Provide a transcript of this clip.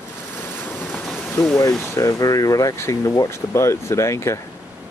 It's always very relaxing to watch the boats at anchor.